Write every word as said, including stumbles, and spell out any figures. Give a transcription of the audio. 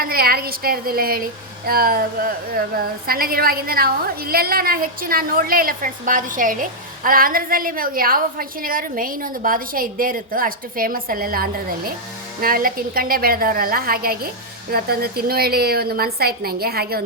ಅಂದರೆ ಯಾರಿಗೆ ಇಷ್ಟ ಇರೋದಿಲ್ಲ ಹೇಳಿ? ಆ, ಬ- ಬ- ಸಣ್ಣದಿರುವಾಗಿಂದ ನಾವು ಇಲ್ಲೆಲ್ಲ ನಾ ಹೆಚ್ಚು ನಾನು ನೋಡಲೇ ಇಲ್ಲ ಫ್ರೆಂಡ್ಸ್ ಬಾದುಷಾ ಹೇಳಿ. ಅಲ್ಲಿ ಆಂಧ್ರದಲ್ಲಿ ಮ- ಯಾವ ಫಂಕ್ಷನಿಗಾದ್ರು ಮೇಯ್ನ್ ಒಂದು ಬಾದುಷಾ ಇದ್ದೇ ಇರುತ್ತೆ, ಅಷ್ಟು ಫೇಮಸ್ ಅಲ್ಲೆಲ್ಲ ಆಂಧ್ರದಲ್ಲಿ. ನಾವೆಲ್ಲ ತಿನ್ಕೊಂಡೇ ಬೆಳೆದವರಲ್ಲ, ಹಾಗಾಗಿ ಇವತ್ತೊಂದು ತಿನ್ನುವ ಹೇಳಿ ಒಂದು ಮನಸ್ಸಾಯ್ತು ನನಗೆ, ಹಾಗೆ ಒಂದು.